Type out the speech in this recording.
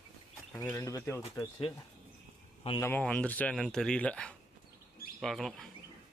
அங்கே ரெண்டு பேர்த்தையும் அவுத்துட்டாச்சு. அந்த அம்மா வந்துருச்சா என்னன்னு தெரியல, பார்க்கணும்.